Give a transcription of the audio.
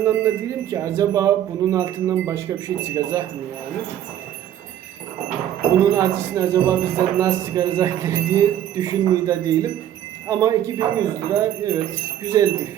Da diyorum ki acaba bunun altından başka bir şey çıkacak mı yani? Bunun acısını acaba bizden nasıl çıkaracaklar diye düşünmeyi de değilim. Ama 2100 lira evet güzel bir